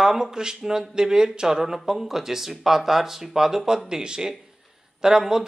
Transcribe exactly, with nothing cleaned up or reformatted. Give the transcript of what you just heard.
রামকৃষ্ণদেবের চরণ পঙ্কজে শ্রীপাতার শ্রীপাদপদ্মে এসে তারা।